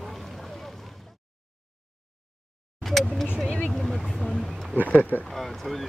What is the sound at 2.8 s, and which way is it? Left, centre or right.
Vehicle, centre.